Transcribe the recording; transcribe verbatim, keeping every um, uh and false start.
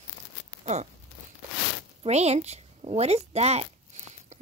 Uh, branch? What is that?